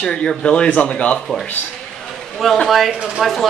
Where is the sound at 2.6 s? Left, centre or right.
Centre.